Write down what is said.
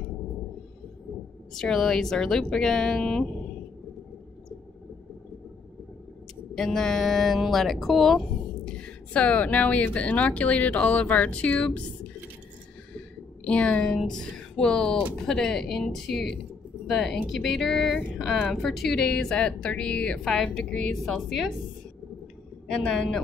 Sterilize our loop again. And then let it cool. So now we've inoculated all of our tubes, and we'll put it into the incubator for 2 days at 35 degrees Celsius. And then